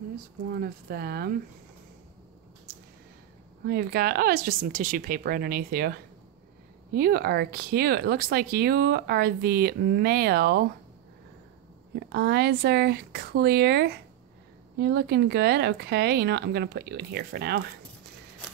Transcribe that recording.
There's one of them. We've got, oh, it's just some tissue paper underneath you. You are cute. It looks like you are the male. Your eyes are clear. You're looking good. Okay, you know what? I'm going to put you in here for now.